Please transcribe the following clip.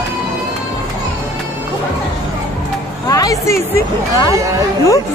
Hayi sisi. Hayi.